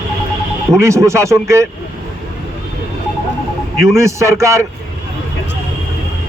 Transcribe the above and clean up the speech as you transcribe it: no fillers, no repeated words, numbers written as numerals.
Police প্রশাসনকে ইউনিস সরকার।